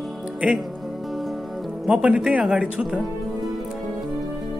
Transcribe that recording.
ए, म पनि त्यही अगाडि छु त।